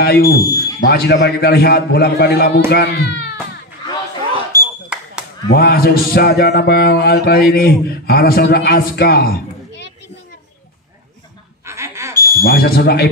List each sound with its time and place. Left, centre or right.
0.0 s a man's voice: left
4.5 s smoke detector: centre
5.5 s a man's voice: left
11.6 s a sound: centre
12.4 s a man's voice: left